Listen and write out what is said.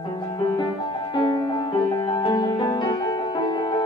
(no speech)